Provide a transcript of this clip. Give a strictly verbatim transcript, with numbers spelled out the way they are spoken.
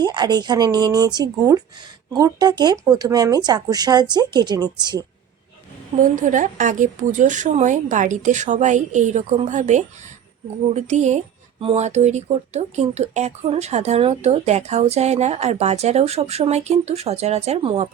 আর এখানে নিয়ে নিয়েছি গুড়। গুড়টাকে প্রথমে আমি চাকুর সাহায্যে কেটে নিচ্ছি। বন্ধুরা, আগে পুজোর সময় বাড়িতে সবাই এই রকমভাবে গুড় দিয়ে মোয়া তৈরি করতো, কিন্তু এখন সাধারণত দেখাও যায় না, আর বাজারেও সবসময় কিন্তু সচরাচর মোয়া।